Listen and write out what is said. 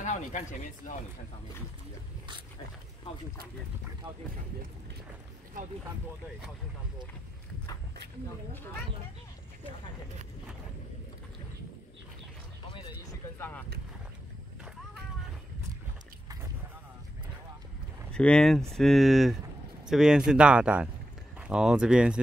3号你看前面，4号你看上面，意思一样。哎，靠近墙边，靠近墙边，靠近山坡，对，靠近山坡。看前面，后面的依序跟上啊。这边是大胆，然后这边是。